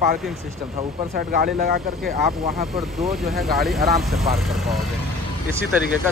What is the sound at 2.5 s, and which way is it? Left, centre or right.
Speech, centre.